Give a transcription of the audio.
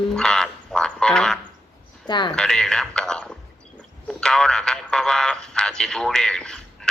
ครับ ครับ เพราะว่า จ้า ก็เลขดับก็คือเก่านะครับ เพราะว่าอาจสิถูกเลขด